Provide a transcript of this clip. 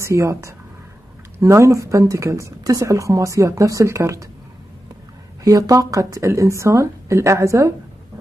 Nine of Pentacles، تسع الخماسيات، نفس الكرت. هي طاقة الإنسان الأعزب.